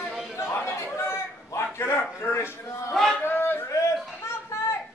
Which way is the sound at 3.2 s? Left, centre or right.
Left.